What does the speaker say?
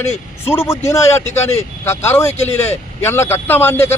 सूडबुद्धीनं या ठिकाणी कारवाई केलेली आहे. यांना घटना मान्य.